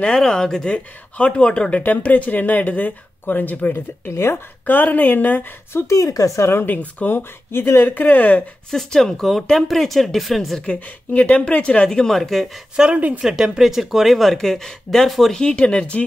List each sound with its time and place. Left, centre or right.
0.0 s speech: centre
0.7 s speech: left
1.8 s speech: left
4.1 s speech: left
4.6 s speech: left
5.9 s speech: left
6.5 s speech: left
8.6 s speech: centre
10.6 s speech: left; by 12.4 s centre
12.7 s speech: centre
15.3 s speech: centre